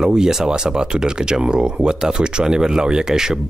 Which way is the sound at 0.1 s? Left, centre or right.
Centre.